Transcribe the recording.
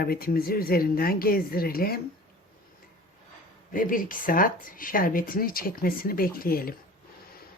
Şerbetimizi üzerinden gezdirelim. Ve 1-2 saat şerbetini çekmesini bekleyelim.